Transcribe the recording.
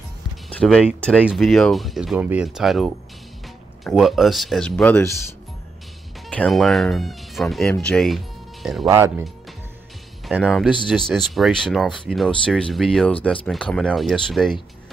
Today's video is going to be entitled, What Us as Brothers Can Learn from MJ and Rodman. And this is just inspiration off, you know, a series of videos that's been coming out yesterday.